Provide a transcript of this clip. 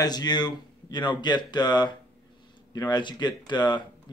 As you get